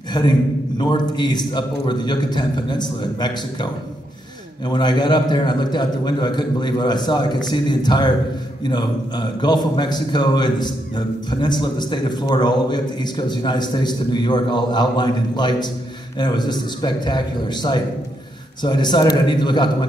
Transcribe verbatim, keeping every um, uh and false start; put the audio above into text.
Heading northeast up over the Yucatan Peninsula in Mexico. And when I got up there and I looked out the window, I couldn't believe what I saw. I could see the entire, you know, uh, Gulf of Mexico and the, the peninsula of the state of Florida, all the way up the east coast of the United States to New York, all outlined in lights. And it was just a spectacular sight. So I decided I need to look out the window.